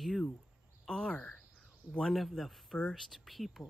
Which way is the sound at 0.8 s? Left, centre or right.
Centre.